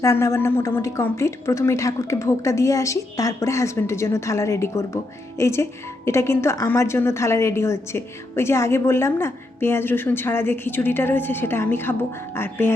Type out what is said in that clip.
রান্নাবান্না মোটামুটি কমপ্লিট। প্রথমে ঠাকুরকে ভোগটা দিয়ে আসি, তারপরে হাজব্যান্ডের জন্য থালা রেডি করব। এই যে এটা কিন্তু আমার জন্য থালা রেডি হচ্ছে। ওই যে আগে বললাম না, পেঁয়াজ রসুন ছাড়া যে খিচুড়িটা রয়েছে সেটা আমি খাবো, আর পেঁয়াজ।